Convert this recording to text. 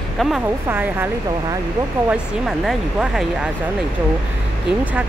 咁啊，好快嚇呢度嚇。如果各位市民呢，如果係上嚟做檢測。